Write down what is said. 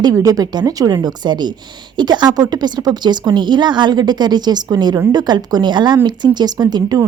Video పెట్టాను, చూడండి ఒకసారి. ఇక ఆ పొట్టు పెసరపప్పు చేసుకుని ఇలా ఆలుగడ్డ కర్రీ చేసుకుని రెండు కలుపుకొని అలా మిక్సింగ్ చేసుకుని తింటూ.